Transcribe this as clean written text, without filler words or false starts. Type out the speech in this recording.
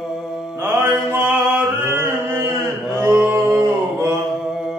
Nhai Mwari Jehovha.